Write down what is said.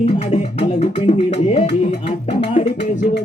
அடே அழகு பெண்ணிடம் நீ ஆட்டமாடி பேசுவது.